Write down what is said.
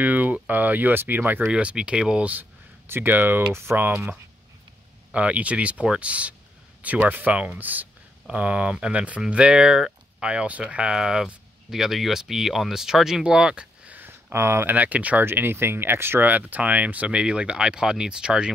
Two USB to micro USB cables to go from each of these ports to our phones. And then from there, I also have the other USB on this charging block, and that can charge anything extra at the time. So maybe like the iPod needs charging.